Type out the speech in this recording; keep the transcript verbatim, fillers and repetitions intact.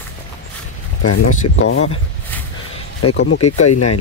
Và nó sẽ có đây có một cái cây này.